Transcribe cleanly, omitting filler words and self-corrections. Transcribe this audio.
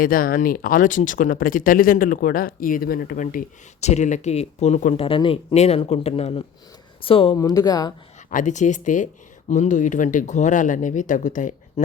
లేదా అని ఆలోచించుకున్న ప్రతి తల్లిదండ్రులు కూడా ఈ విధమైనటువంటి చర్యలకి పూనుకుంటారని నేను అనుకుంటున్నాను. సో ముందుగా అది చేస్తే ముందు ఇటువంటి ఘోరాలు అనేవి తగ్గుతాయి.